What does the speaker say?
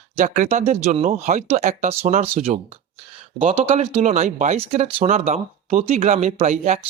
যা ক্রেতাদের জন্য হয়তো একটা সোনার সুযোগ। গতকালের তুলনায় 22 ক্যারেট সোনার দাম প্রতি গ্রামে প্রায় 100।